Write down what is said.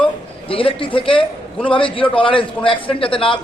যে ইলেকট্রিক থেকে কোনোভাবেই জিরো টলারেন্স, কোনো অ্যাক্সিডেন্ট যাতে না।